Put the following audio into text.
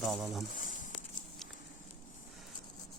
Alalım.